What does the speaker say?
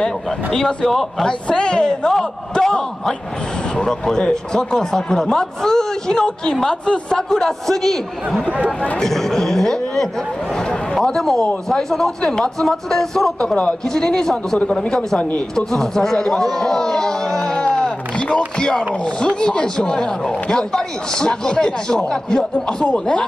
いきますよ。せーの、ドン。はい。そらこれでしょ。そこ桜。松、ヒノキ、松、桜、杉。あ、でも最初のうちで松松で揃ったから、キジリ兄さんとそれから三上さんに一つずつ差し上げましょう。ヒノキやろ。杉でしょ。やっぱり杉でしょ。いやでも、あ、そうね。